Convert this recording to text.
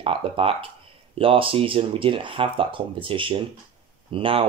At the back. Last season, we didn't have that competition. Now